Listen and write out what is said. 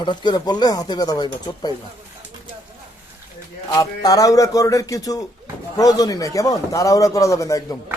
হঠাৎ করে পড়লে হাতে ব্যথা পাইবা, চোট পাইবা। আর তাড়াহুড়া করার কিছু প্রয়োজনই নেই, কেমন? তাড়াহুড়া করা যাবে না একদম।